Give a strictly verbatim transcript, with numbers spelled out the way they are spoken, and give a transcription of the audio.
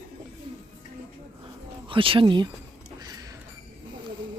Хоча ні.